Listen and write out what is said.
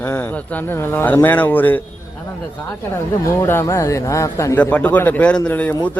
Bus stand நல்லா அருமையான ஊர். ஆனால் இந்த சாக்கடை வந்து மூடாம அது நான் இந்த பட்டுக்கோட்டை பேருந்து நிலையம் மூத்த.